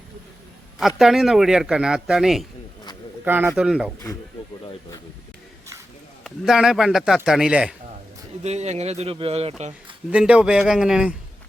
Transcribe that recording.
അത്താണി എന്ന വീഡിയോ എടുക്കാനാ. അത്താണി കാണാത്തവരുണ്ടാവും. ഇതാണ് പണ്ടത്തെ അത്താണി അല്ലേ? ഇത് എങ്ങനെ ഇതിന്റെ ഉപയോഗം കേട്ടോ? ഇതിന്റെ ഉപയോഗം എങ്ങനെയാണ്?